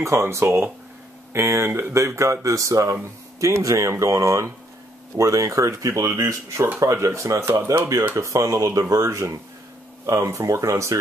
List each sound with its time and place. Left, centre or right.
0.0 s speech: right
2.0 s speech: right